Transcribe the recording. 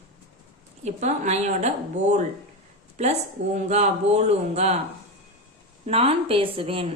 இப்போ மையோட போல் ப்ளஸ் ஊங்கா, போலூங்கா. நான் பேசுவேன்.